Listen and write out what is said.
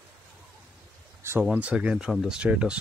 So once again, from the state of